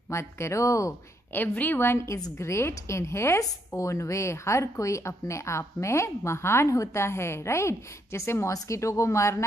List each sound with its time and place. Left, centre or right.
0.1 s a woman's voice: left
1.3 s a woman's voice: left